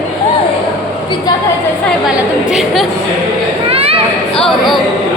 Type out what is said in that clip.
Pizza खायचा साहेबाला तुमच्या. औ औ.